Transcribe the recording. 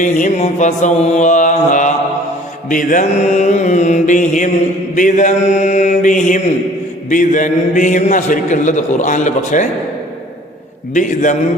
ഫസവ്വാഹ ബിദംബിഹിം ബിദംബിഹിം ബിദൻബിഹിം എന്നാ ശരിക്കുള്ളത് ഖുർആനിൽ. പക്ഷേ.